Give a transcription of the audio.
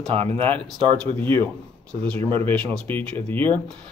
Time, and that starts with you. So this is your motivational speech of the year.